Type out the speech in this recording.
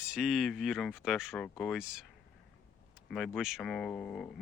Всі віримо в те, що колись в найближчому.